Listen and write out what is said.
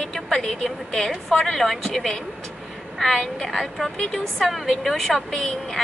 To Palladium Hotel for a launch event, and I'll probably do some window shopping.